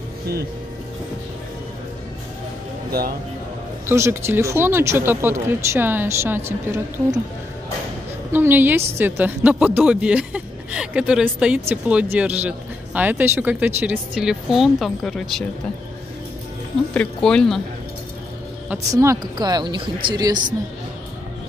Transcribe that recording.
Да. Тоже к телефону что-то подключаешь. А, температура. Ну, у меня есть это наподобие, которое стоит, тепло держит. А это еще как-то через телефон там, короче, это. Ну, прикольно. А цена какая у них, интересно?